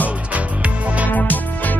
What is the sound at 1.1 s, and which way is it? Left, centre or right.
Music, left.